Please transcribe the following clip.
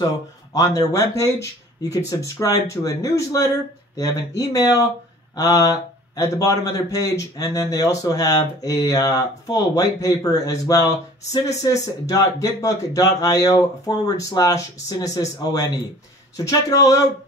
On their webpage, you could subscribe to a newsletter. They have an email at the bottom of their page, and then they also have a full white paper as well, synesis.gitbook.io/synesisone. So check it all out.